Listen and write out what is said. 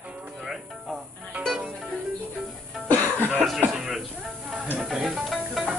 All right? No, it's just rich. Okay.